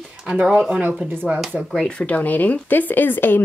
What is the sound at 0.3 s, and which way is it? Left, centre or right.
Speech, right.